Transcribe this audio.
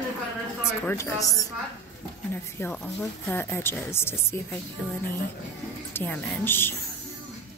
It's gorgeous. I'm gonna feel all of the edges to see if I feel any damage.